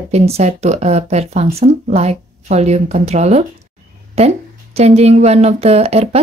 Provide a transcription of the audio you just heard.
Been set to a pair function like volume controller. Then changing one of the earbud.